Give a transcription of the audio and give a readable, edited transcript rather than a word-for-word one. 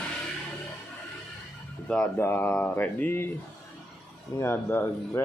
Kita ada ready. Ini ada.